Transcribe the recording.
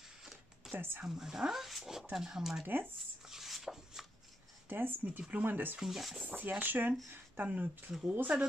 Das haben wir da. Dann haben wir das. Das mit den Blumen, das finde ich auch sehr schön. Dann noch ein bisschen rosa.